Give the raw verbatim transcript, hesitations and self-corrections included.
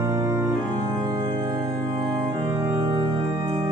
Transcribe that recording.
(no speech)